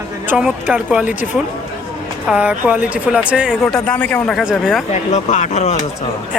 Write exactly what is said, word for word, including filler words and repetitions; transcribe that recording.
চমৎকার quality full, quality full আছে। এগোটার দামে কেমন রাখা যাবে ভাইয়া? এক লক্ষ আঠারো হাজার চাওয়া।